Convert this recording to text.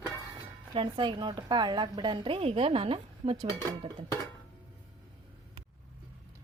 Friends, ಈಗ ನೋಡ್ರಪ್ಪ, ಅಳ್ಳಾಕ್ ಬಿಡನ್ರಿ. ಈಗ ನಾನು ಮುಚ್ಚಿಬಿಡ್ತೀನಿ ರೀ.